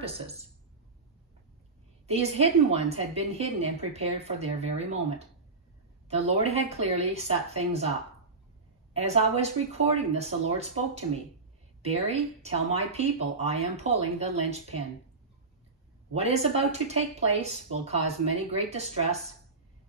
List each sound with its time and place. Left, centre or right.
2.0 s speech: centre
6.0 s speech: centre
8.9 s speech: centre
16.1 s speech: centre